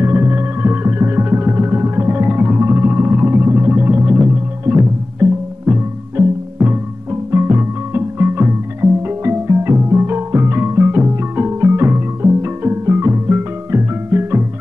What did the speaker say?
(no speech)